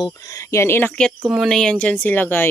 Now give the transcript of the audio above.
Yan, inakyat ko muna yan dyan sila, guys.